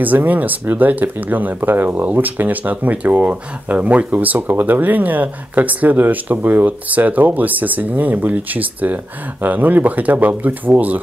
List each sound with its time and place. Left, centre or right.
0.0 s speech: right